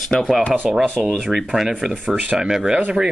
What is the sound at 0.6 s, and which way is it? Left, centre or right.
Speech, centre.